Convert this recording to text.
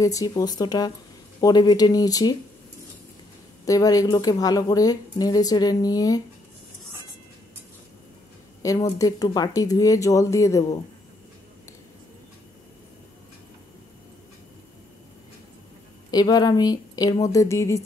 গেছি, পোস্তটা পরে বেটে নিয়েছি। তো এবার এগুলোকে ভালো করে নেড়ে চেড়ে নিয়ে এর মধ্যে একটু বাটি ধুয়ে জল দিয়ে দেব। এবার আমি এর মধ্যে দিয়ে দিচ্ছি।